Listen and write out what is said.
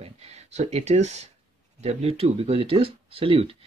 So it is W2 because it is solute.